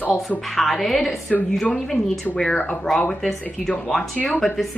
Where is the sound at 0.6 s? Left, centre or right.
Centre.